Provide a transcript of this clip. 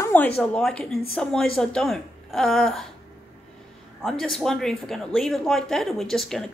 Some ways I like it and in some ways I don't. I'm just wondering if we're going to leave it like that or we're just going to